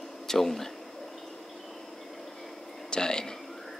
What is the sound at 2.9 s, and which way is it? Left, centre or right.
Speech, centre.